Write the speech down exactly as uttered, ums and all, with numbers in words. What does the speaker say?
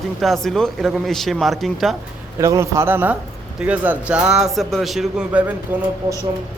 মার্কিংটা আসিল এরকম, এই সেই মার্কিংটা, এটা কোনো ফাড়া না, ঠিক আছে? আর যা আছে আপনারা সেরকমই পাবেন, কোনো পশম।